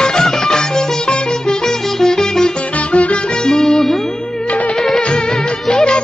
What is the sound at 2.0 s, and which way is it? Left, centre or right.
Music, centre.